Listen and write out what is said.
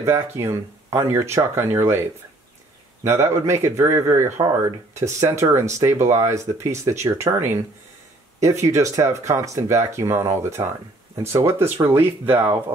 Vacuum on your chuck on your lathe. Now that would make it very, very hard to center and stabilize the piece that you're turning if you just have constant vacuum on all the time. And so what this relief valve